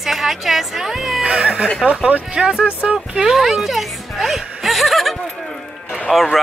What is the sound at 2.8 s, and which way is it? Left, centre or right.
Speech, right.